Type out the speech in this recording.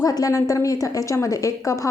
घातल्यानंतर मी इथं याच्यामध्ये 1 कप हा.